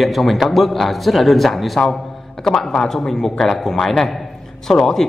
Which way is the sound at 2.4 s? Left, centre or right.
Centre.